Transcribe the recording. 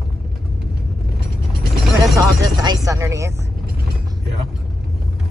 I mean, it's all just ice underneath. Yeah.